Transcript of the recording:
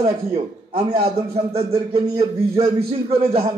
রাখিও, আমি আদম সন্তানদেরকে নিয়ে বিজয় মিছিল করে জাহান্নামে।